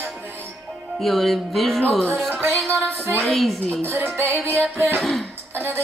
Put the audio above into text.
Yo, the visuals crazy. Put a baby up in another.